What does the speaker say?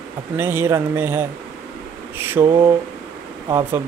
अपने ही रंग में है। शो आप सब।